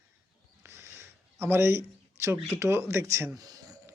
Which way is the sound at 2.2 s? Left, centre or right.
Right.